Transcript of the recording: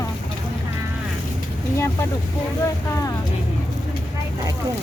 ขอบคุณค่ะ มียำปลาดุกฟูด้วยค่ะ ขายกุ้ง